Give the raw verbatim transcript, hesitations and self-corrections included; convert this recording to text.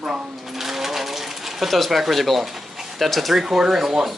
Put those back where they belong. That's a three quarter and a one.